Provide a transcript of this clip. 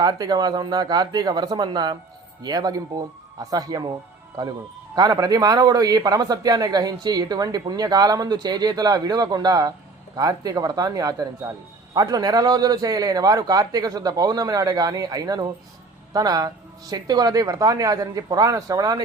కార్తీక మాసమన్నా కార్తీక వర్షమన్నా ఏవగింపు అసహ్యము కలుగును. కాన ప్రతి మానవుడు ఈ పరమసత్యాన్ని గ్రహించి ఎటువంటి పుణ్యకాలమందు చేజేతులా విడవకుండా కార్తీక వ్రతాన్ని ఆచరించాలి. అట్లు నెల రోజులు చేయలేని వారు కార్తీక శుద్ధ పౌర్ణమి నాడు గాని అయినను తన శక్తి కొలది వ్రతాన్ని ఆచరించి పురాణ శ్రవణాన్ని.